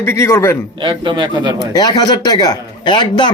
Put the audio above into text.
বিক্রি করবেন? একদম 1000 ভাই। 1000 টাকা একদম।